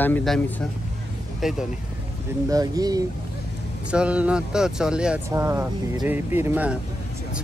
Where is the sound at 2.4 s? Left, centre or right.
Centre.